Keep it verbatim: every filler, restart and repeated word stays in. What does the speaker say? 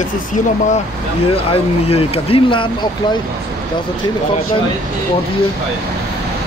Jetzt ist hier nochmal hier ein hier Gardinenladen auch gleich. Da ist der Telekom drin und hier.